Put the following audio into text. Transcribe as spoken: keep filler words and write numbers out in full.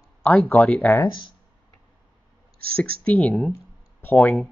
I got it as sixteen point